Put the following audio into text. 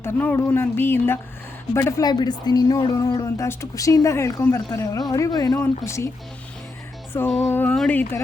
ನೋಡು, ನಾನು ಬೀಯಿಂದ ಬಟರ್ಫ್ಲೈ ಬಿಡಿಸ್ತೀನಿ, ನೋಡು ನೋಡು ಅಂತ ಅಷ್ಟು ಖುಷಿಯಿಂದ ಹೇಳ್ಕೊಂಬರ್ತಾರೆ ಅವರು. ಅವರಿಗೂ ಏನೋ ಒಂದು ಖುಷಿ. ಸೊ ನೋಡಿ, ಈ ಥರ.